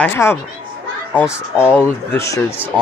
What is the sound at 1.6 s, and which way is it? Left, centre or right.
Speech, centre.